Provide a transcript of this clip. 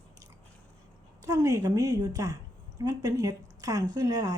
ทางนี้ก็มีอยู่จ้ะ มันเป็นเห็ดค้างคืนหลายๆ